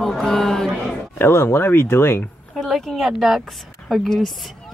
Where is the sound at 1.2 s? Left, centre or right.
Left.